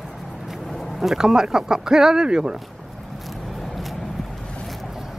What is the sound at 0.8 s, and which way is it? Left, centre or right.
Speech, centre.